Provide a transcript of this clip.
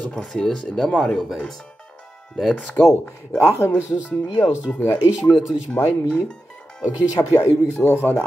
So passiert ist in der Mario-Welt. Let's go. Ach, wir müssen uns ein Mii aussuchen. Ja, ich will natürlich mein Mii. Okay, ich habe hier übrigens noch eine